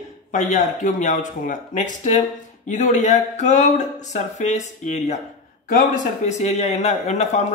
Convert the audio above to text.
Pi r cube ஞாபகம் வச்சுக்கோங்க. Next இதோடைய curved surface area. Curved surface area என்ன ஃபார்முலா?